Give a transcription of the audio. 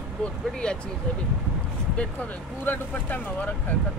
बहुत बढ़िया चीज है भाई। देखो भाई, पूरा दुपट्टा में वर्क है।